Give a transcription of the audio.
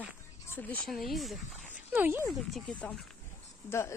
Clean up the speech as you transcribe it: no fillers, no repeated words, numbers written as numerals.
Сюди ще не їздив. Ну, їздив тільки там. Да.